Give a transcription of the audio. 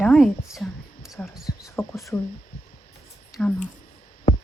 Зараз сфокусую. Ану.